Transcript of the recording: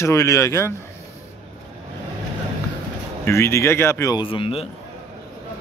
Chiroyli ekan. Vidiga gap yo'q uzumni.